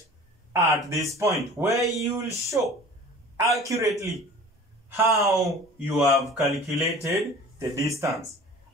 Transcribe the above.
At this point, where you will show accurately how you have calculated the distance.